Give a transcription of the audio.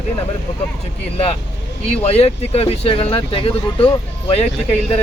ನಮ್ಮಲ್ಲಿ ಕಪ್ಪು ಚುಕ್ಕಿ ಇಲ್ಲ. ಈ ವೈಯಕ್ತಿಕ ವಿಷಯಗಳನ್ನ ತೆಗೆದುಬಿಟ್ಟು ವೈಯಕ್ತಿಕ ಇಲ್ಲದೆ.